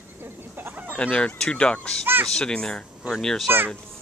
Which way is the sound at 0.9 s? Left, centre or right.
Left.